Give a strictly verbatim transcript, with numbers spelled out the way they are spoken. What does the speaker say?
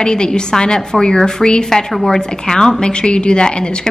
That you sign up for your free Fetch Rewards account. Make sure you do that in the description.